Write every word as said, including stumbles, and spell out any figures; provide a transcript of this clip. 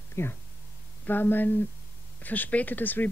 Ja. War mein verspätetes Re